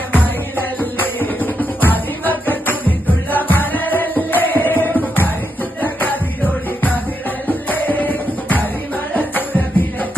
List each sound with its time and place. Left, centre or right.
0.1 s music: left